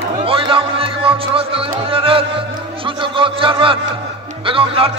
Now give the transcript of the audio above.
মহিলা লীগ এবং সোনাতলা ইউনিয়নের সুযোগ্য চেয়ারম্যান বেগম।